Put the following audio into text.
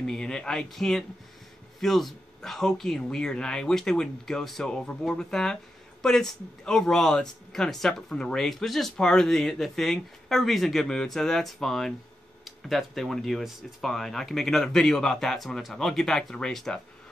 Me, and I can't, feels hokey and weird, and I wish they wouldn't go so overboard with that. But it's overall, it's kind of separate from the race, but it's just part of the thing. Everybody's in a good mood, so that's fine. If that's what they want to do, it's fine. I can make another video about that some other time. I'll get back to the race stuff.